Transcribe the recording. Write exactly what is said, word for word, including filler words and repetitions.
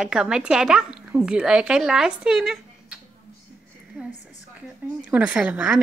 Jeg kommer til dig. Hun gider ikke rigtig lege, Stine. Det er så skør, ikke? Hun er faldet meget.